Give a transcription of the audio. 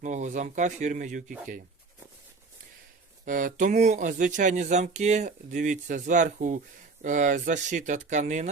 Замка фірми YKK. Тому звичайні замки, дивіться, зверху защита тканина.